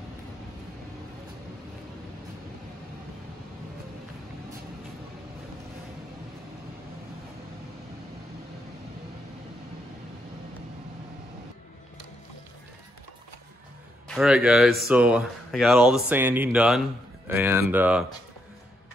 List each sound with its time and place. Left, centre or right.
14.0 s speech: centre